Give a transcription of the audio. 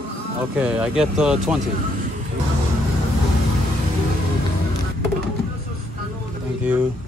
Okay, I get 20. Thank you.